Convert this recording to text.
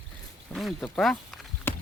Un momento, pa.